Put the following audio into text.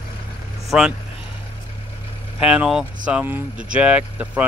Front panel, some the jack, the front.